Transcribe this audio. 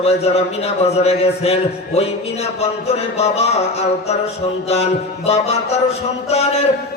যারা মিনা বাজারে গেছেন, ওই মিনা প্রান্তরে বাবা আর তার সন্তান, বাবা তার সন্তানের।